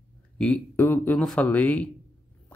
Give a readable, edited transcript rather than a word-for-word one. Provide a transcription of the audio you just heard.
E eu não falei.